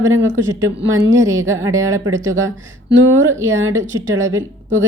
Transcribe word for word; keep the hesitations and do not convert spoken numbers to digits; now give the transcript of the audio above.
സ്ഥാപനങ്ങൾക്ക് ചുറ്റും മഞ്ഞ രേഖ അടയാളപ്പെടുത്തുക. നൂറ് യാർഡ് ചുറ്റളവിൽ പുക.